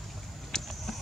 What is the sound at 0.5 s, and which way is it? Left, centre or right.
Vehicle, left.